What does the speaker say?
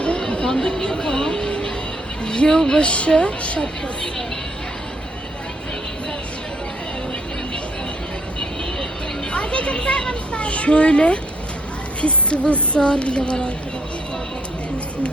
Kafandaki ne Kaan? Yılbaşı şapkası. Şöyle Feastables'lar bile var arkadaşlar. Bakar mısınız?